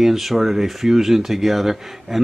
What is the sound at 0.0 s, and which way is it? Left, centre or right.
Speech, centre.